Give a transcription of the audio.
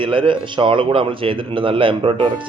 Shawl കൂടെ നമ്മൾ ചെയ്തിട്ടുണ്ട്. നല്ല എംബ്രോയ്ഡറി വർക്ക്.